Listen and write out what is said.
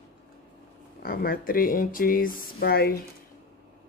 I have my 3 inches by.